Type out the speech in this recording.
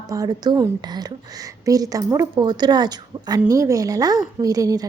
కాపాడుతూ ఉంటారు. వీరి తమ్ముడు పోతురాజు అన్ని వేళలా వీరిని.